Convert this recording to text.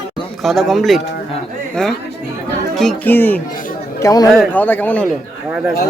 খাওয়া দাওয়া কমপ্লিট? হ্যাঁ, কি কি কেমন হলো খাওয়া দাওয়া, কেমন হলো?